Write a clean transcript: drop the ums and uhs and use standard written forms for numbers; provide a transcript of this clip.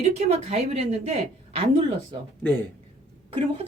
이렇게만 가입을 했는데 안 눌렀어. 네. 그러면.